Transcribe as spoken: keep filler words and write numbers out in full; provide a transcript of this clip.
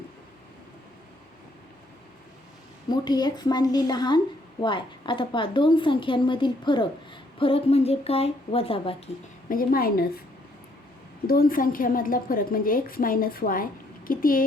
मोठी एक्स मानली, लहान वाय. आता पहा, दोन संख्यांमधील फरक. फरक म्हणजे काय? वजाबाकी, म्हणजे मायनस. दोन संख्यामधला फरक म्हणजे x minus Y किती आहे?